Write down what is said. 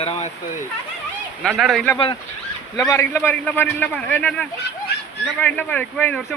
వస్తుంది. నడు నడు, ఇంట్లో పద, ఇంట్లో పారు, ఇంట్లో పారు, ఇంట్లో పారు, ఇంట్లో పారు. ఏ నడు, ఇంట్లో పారు, ఇంట్లో పారు, ఎక్కువైంది వర్షం.